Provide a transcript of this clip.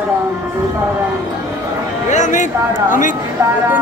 Amit Amit.